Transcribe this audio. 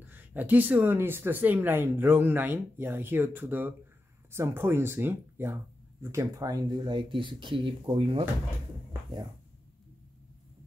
This one is the same line, long line. Yeah, here to the some points. Yeah, you can find like this keep going up. Yeah.